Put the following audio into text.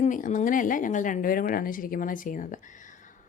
അങ്ങനെയല്ല, ഞങ്ങൾ രണ്ടുപേരും കൂടെയാണ് ശരിക്കും പറഞ്ഞാൽ ചെയ്യുന്നത്.